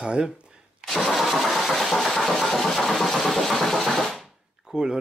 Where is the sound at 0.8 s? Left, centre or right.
Centre.